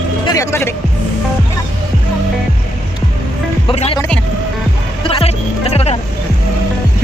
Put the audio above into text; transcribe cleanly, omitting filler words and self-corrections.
कर तू कर दे. बाबा, माझ्या तोंडात आहे ना. तू थोडं असं.